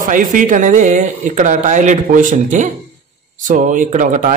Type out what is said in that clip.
5 feet అనేది ఇక్కడ toilet పొజిషన్కి. సో ఇక్కడ ఒక